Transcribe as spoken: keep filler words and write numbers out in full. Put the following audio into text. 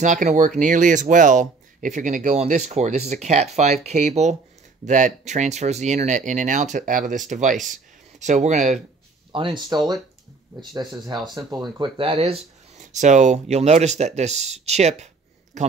It's not gonna work nearly as well if you're gonna go on this cord. This is a cat five cable that transfers the internet in and out, to, out of this device. So we're gonna uninstall it, which this is how simple and quick that is. So you'll notice that this chip